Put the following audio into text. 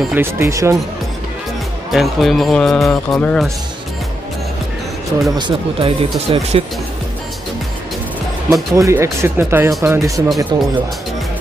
Yung PlayStation. Ayan po yung mga cameras. So labas na po tayo dito sa exit. Mag fully exit na tayo para hindi sumakit ang ulo.